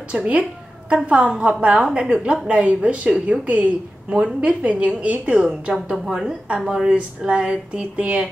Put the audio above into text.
Cho biết, căn phòng họp báo đã được lấp đầy với sự hiếu kỳ muốn biết về những ý tưởng trong tông huấn Amoris Laetitia.